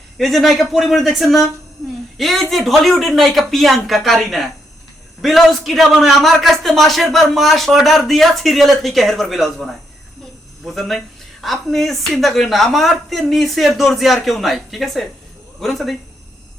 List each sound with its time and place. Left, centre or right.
0.2 s a man's voice: centre
10.8 s a man's voice: centre